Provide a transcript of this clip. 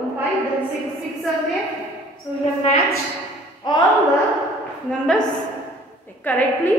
5, then 6, 6 are there. So we have matched all the numbers correctly.